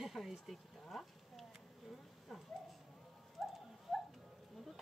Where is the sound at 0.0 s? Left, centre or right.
Centre.